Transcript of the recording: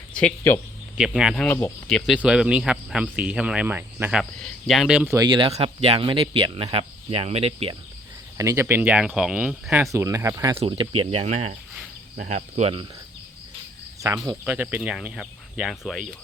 เช็คจบเก็บงานทั้งระบบเก็บสวยๆแบบนี้ครับทำสีทำอะไรใหม่นะครับ ยางเดิมสวยอยู่แล้วครับ ยางไม่ได้เปลี่ยนนะครับ ยางไม่ได้เปลี่ยน อันนี้จะเป็นยางของ 50 นะครับ 50 จะเปลี่ยนยางหน้า นะครับ ส่วน 36 ก็จะเป็นยางนี้ครับ ยางสวยอยู่